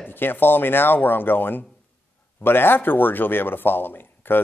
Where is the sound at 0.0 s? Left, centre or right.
Left.